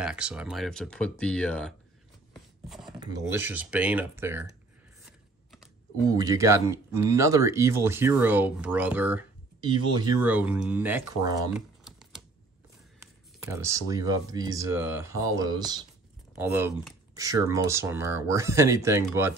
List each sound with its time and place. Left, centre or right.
0.0 s speech: centre
3.0 s speech: centre
6.0 s speech: centre
9.7 s speech: centre
10.2 s speech: centre
11.5 s typing: centre
13.0 s speech: centre